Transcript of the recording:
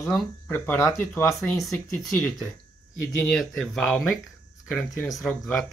Препарати, това са инсектицидите. Единият е Валмек с карантинен срок 2